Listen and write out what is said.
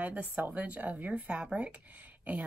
The selvage of your fabric, and